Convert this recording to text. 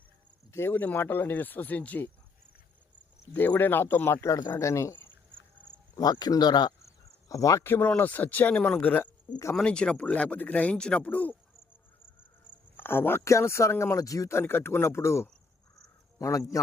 దేవుని మాటలని విశ్వసించి దేవుడే నాతో మాట్లాడుతున్నాడని వాక్యం ద్వారా ఆ వాక్యంలో ఉన్న సత్యాన్ని మనం గమనించినప్పుడు, లేకపోతే గ్రహించినప్పుడు, ఆ వాక్యానుసారంగా మన జీవితాన్ని కట్టుకున్నప్పుడు మన.